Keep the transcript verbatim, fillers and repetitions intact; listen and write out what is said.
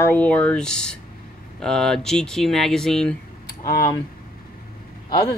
Wars, uh, G Q magazine. Um, other